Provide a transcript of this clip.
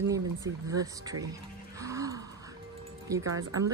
Didn't even see this tree. You guys, I'm